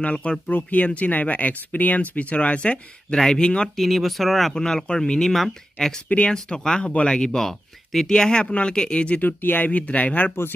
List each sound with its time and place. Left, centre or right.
0.0 s speech: left
0.5 s speech: left
3.7 s speech: centre; by 5.2 s left
5.2 s speech: centre
6.2 s speech: left
7.2 s speech: centre
8.1 s speech: centre
9.2 s speech: left
9.7 s speech: left